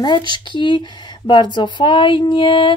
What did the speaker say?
Bardzo fajnie.